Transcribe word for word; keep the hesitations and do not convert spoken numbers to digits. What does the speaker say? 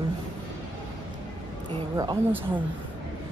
Yeah, we're almost home.